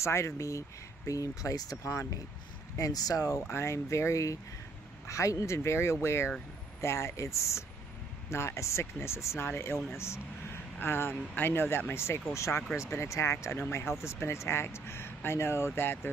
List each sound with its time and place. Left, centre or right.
0.0 s speech: left
2.8 s speech: left
3.4 s speech: left